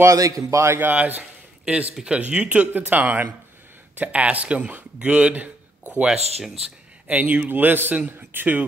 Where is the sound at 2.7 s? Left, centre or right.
Right.